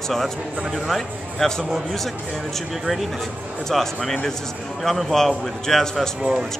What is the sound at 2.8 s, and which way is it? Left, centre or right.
Speech, centre.